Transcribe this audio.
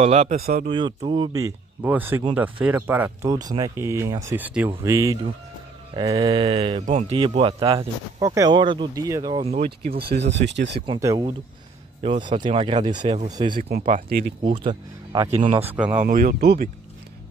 Olá pessoal do YouTube, boa segunda-feira para todos, né, que assistiu o vídeo. Bom dia, boa tarde, qualquer hora do dia ou noite que vocês assistirem esse conteúdo, eu só tenho a agradecer a vocês e compartilhe e curta aqui no nosso canal no YouTube.